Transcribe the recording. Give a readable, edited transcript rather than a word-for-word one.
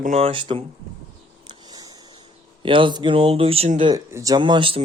Bunu açtım. Yaz günü olduğu için de camı açtım.